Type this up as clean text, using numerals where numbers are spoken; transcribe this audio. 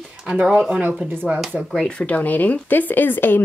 And they're all unopened as well, so great for donating. This is a